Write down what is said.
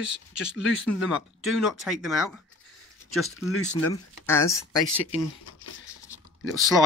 Just loosen them up. Do not take them out. Just loosen them as they sit in little slides.